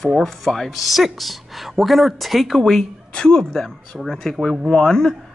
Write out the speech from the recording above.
4, 5, 6. We're going to take away 2 of them. So we're going to take away 1.